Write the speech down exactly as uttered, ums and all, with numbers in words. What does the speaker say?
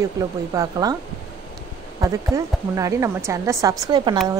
வீடியோக்குள்ளே போய் பார்க்கலாம். அதுக்கு முன்னாடி நம்ம சேனலை சப்ஸ்கிரைப் பண்ணாதவங்க.